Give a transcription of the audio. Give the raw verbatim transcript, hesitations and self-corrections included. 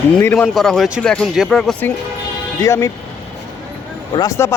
নির্মাণ করা হয়েছিল। এখন জেব্রা ক্রসিং দিয়ে আমি রাস্তা।